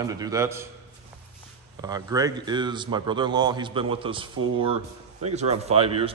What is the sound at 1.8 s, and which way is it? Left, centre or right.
A man's voice, centre.